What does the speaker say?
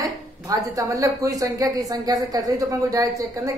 है भाज्यता, मतलब कोई संख्या की संख्या से कट रही तो अपन को डायरेक्ट चेक करना।